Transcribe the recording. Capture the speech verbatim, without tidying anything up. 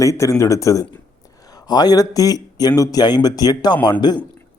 தெரிந்தெடுத்தது. ஆயிரத்தி எண்ணூற்றி ஐம்பத்தி எட்டாம் ஆண்டு.